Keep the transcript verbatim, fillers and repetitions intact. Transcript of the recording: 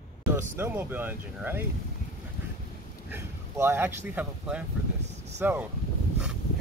So a snowmobile engine, right? Well, I actually have a plan for this. So.